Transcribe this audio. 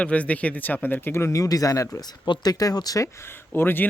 Dress দেখিয়ে দিচ্ছি আপনাদেরকে। এগুলো new designer dress, প্রত্যেকটাই হচ্ছে অরিজিনাল।